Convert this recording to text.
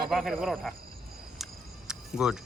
Bhakri paratha. Good.